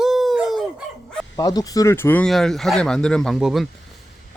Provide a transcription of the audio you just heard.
빠둑스를 조용히 하게 만드는 방법은.